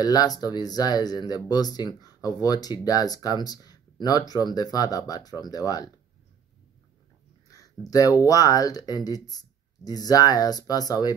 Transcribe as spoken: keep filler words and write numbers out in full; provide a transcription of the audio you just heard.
Lust of his eyes and the boasting of what he does comes not from the Father but from the world. The world and its desires pass away.